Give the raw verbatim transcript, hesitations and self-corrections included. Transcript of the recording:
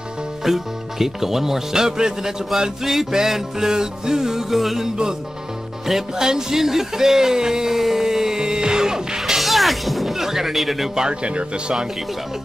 Keep going. One more sip. A presidential pardon, three pan flutes, two golden balls, and a punch in the face. We're gonna need a new bartender if this song keeps up.